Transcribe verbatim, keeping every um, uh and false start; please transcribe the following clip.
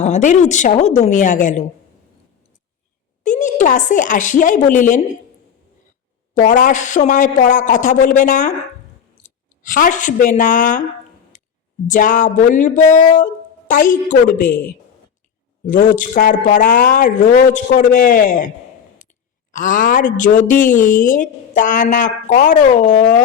আমাদের উৎসাহ দমিয়া গেল। তিনি ক্লাসে আসিয়াই বলিলেন, পড়ার সময় পড়া কথা বলবে না, হাসবে না, যা বলবো তাই করবে, রোজকার পড়া রোজ করবে, আর যদি তা না করো।